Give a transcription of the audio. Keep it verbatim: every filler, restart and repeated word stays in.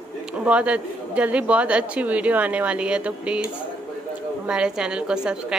बहुत जल्दी बहुत अच्छी वीडियो आने वाली है, तो प्लीज़ हमारे चैनल को सब्सक्राइब।